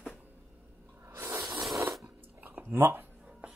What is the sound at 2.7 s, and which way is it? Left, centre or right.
Speech, right.